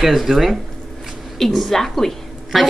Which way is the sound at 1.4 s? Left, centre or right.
Centre.